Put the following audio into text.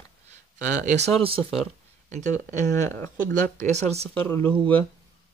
فيسار الصفر انت خد لك يسار الصفر اللي هو.